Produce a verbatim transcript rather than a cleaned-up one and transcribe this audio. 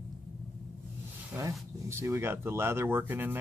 Okay, so you can see we got the lather working in there.